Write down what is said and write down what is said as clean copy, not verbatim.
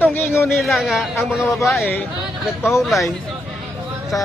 Itong ingon nila nga ang mga babae nagpahulay sa